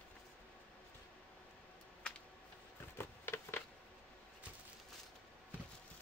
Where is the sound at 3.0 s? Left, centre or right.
Left.